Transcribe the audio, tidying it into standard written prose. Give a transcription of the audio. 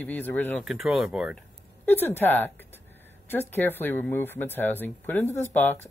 TV's original controller board. It's intact. Just carefully removed from its housing, put into this box,